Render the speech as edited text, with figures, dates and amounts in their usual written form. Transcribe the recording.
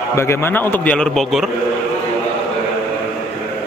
Bagaimana untuk jalur Bogor?